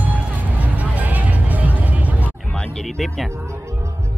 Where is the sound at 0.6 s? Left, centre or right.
Right.